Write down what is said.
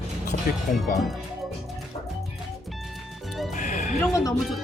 커피 콩밥. 이런 건 너무 좋다.